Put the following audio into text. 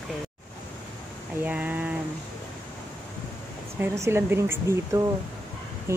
Okay. Ayan. Tapos meron silang drinks dito.